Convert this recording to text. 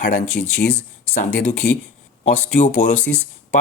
हाडांची झीज, सांधेदुखी, ऑस्टिओपोरोसिस.